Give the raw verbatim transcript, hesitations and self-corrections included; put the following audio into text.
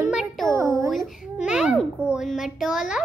मटोल, मैं गोल मटोल।